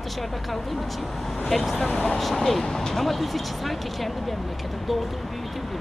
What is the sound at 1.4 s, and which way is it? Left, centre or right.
Speech, centre.